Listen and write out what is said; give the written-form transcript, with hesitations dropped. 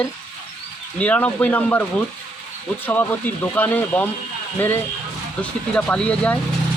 99 নম্বর booth সভাপতির দোকানে bomb মেরে দুষ্কৃতীরা পালিয়ে যায়।